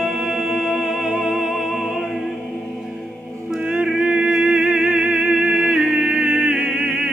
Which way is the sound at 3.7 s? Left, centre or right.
Centre.